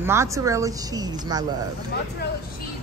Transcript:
Mozzarella cheese, my love. Mozzarella cheese.